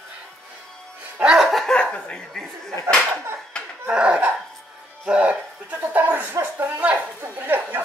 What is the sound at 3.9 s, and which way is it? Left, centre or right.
Laughter, centre.